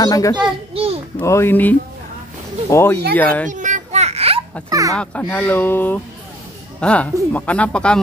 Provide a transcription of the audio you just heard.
Naga? Oh ini. Oh iya. Kasih makan, halo. Ah, makan apa kamu?